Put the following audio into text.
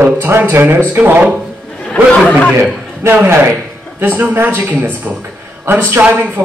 Time turners, come on. Work with me here. No, Harry, there's no magic in this book. I'm striving for